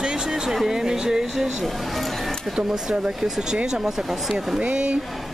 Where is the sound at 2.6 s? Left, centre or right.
Right.